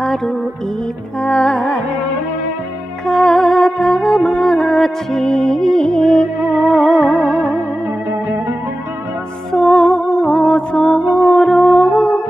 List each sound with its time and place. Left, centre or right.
1.2 s music: centre
3.1 s music: centre
6.5 s music: centre
9.5 s music: centre